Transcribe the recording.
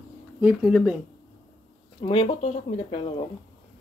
E tudo bem. Mãe botou já comida pra ela logo.